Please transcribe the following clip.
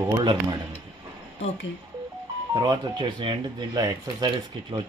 Holder madam ఇది. Okay. తర్వాత వచ్చేసి అండి దీంట్లో యాక్సెసరీస్ కిట్లో.